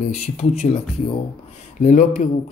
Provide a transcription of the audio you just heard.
שיפוץ של הכיור, ללא פירוק.